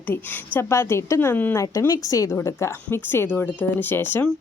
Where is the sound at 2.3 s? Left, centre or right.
Left.